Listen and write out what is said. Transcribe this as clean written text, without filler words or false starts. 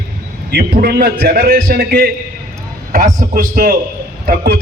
ఇప్పుడున్న జనరేషన్కి కాస్త కూస్తో తక్కువ.